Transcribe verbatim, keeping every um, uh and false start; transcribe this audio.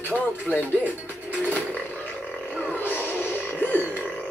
Can't blend in.